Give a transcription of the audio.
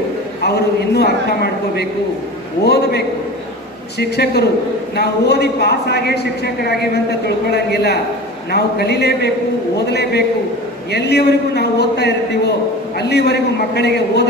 ಅವರು ಇನ್ನೂ ಅರ್ಥ ಮಾಡ್ಕೋಬೇಕು, ಓದಬೇಕು. ಶಿಕ್ಷಕರು ನಾವು ಓದಿ ಪಾಸಾಗೇ ಶಿಕ್ಷಕರಾಗಿವಂತ ತಿಳ್ಕೊಳ್ಳಂಗಿಲ್ಲ. ನಾವು ಕಲೀಲೇಬೇಕು, ಓದಲೇಬೇಕು. ಎಲ್ಲಿಯವರೆಗೂ ನಾವು ಓದ್ತಾ ಇರ್ತೀವೋ ಅಲ್ಲಿವರೆಗೂ ಮಕ್ಕಳಿಗೆ ಓದ.